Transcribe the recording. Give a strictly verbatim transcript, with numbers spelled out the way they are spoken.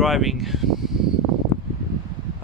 Driving.